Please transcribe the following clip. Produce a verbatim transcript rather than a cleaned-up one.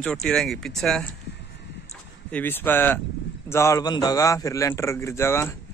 चोटी रहेंगी पीछे, ये भी इस पर जाल बंधागा, फिर लेंटर गिर जाएगा।